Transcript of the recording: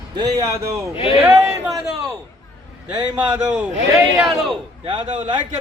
Jai Yadav, Jai Madhav, Jai Madhav, Jai Yadav. Yadav.